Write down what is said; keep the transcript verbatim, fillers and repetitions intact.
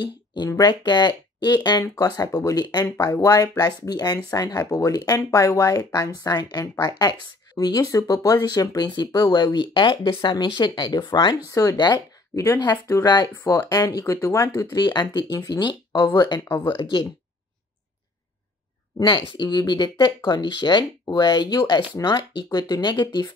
In bracket A N cos hyperbolic n pi y plus B N sin hyperbolic n pi y times sin n pi x. We use superposition principle where we add the summation at the front so that we don't have to write for n equal to one, two, three until infinite over and over again. Next, it will be the third condition where U x naught equal to negative